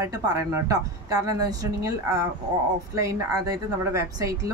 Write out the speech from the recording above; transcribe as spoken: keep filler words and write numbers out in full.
ആയിട്ട് പറയണം കേട്ടോ. കാരണം എന്താണെന്ന് വെച്ചിട്ടുണ്ടെങ്കിൽ ഓഫ്ലൈൻ, അതായത് നമ്മുടെ വെബ്സൈറ്റിലും.